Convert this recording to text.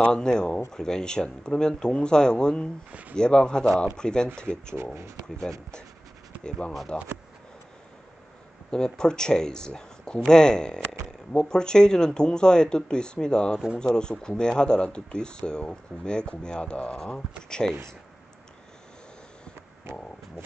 나왔네요. Prevention. 그러면 동사형은 예방하다, prevent겠죠. Prevent. 예방하다. 그 다음에 purchase. 구매. 뭐 purchase는 동사의 뜻도 있습니다. 동사로서 구매하다라는 뜻도 있어요. 구매, 구매하다. Purchase. 뭐.